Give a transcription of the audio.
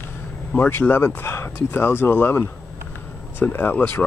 March 11th, 2011. It's an Atlas.